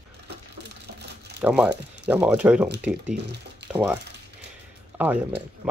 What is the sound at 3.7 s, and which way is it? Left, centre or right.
Speech, centre.